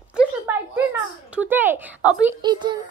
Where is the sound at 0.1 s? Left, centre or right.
Centre.